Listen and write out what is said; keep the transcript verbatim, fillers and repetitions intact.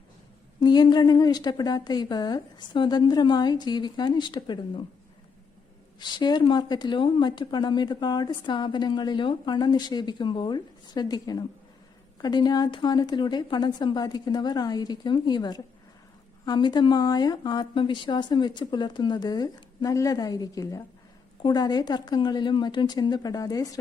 നിയന്ത്രണങ്ങൾ ഇഷ്ടപ്പെടാത്ത ഇവർ സ്വതന്ത്രമായി ജീവിക്കാൻ ഇഷ്ടപ്പെടുന്നു. ഷെയർ മാർക്കറ്റിലോ മറ്റു പണമിടപാട് സ്ഥാപനങ്ങളിലോ പണം നിക്ഷേപിക്കുമ്പോൾ ശ്രദ്ധിക്കണം. കഠിനാധ്വാനത്തിലൂടെ പണം സമ്പാദിക്കുന്നവർ ആയിരിക്കും ഇവർ. അമിതമായ ആത്മവിശ്വാസം വെച്ച് പുലർത്തുന്നത് നല്ലതായിരിക്കില്ല. കൂടാതെ തർക്കങ്ങളിലും മറ്റും ചെന്നുപെടാതെ.